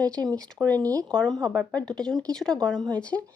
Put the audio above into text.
নেড়ে মিক্সড করে নিয়ে গরম হবার পর দুটো যখন কিছুটা গরম হয়েছে,